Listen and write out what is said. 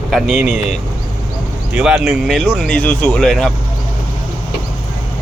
คันนี้นี่ ถือว่าหนึ่งในรุ่นอีซูซุเลยนะครับ